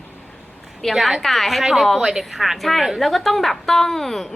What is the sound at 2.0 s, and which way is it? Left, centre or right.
A woman's voice, centre.